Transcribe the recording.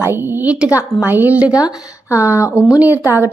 లైట్గా మైల్డ్గా ఉమ్ము నీరు తాగటం.